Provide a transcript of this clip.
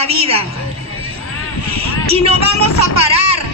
Vida. Y no vamos a parar.